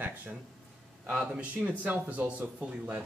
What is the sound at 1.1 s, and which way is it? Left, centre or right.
Speech, centre.